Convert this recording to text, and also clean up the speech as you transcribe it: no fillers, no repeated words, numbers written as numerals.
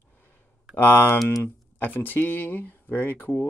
F&T, very cool.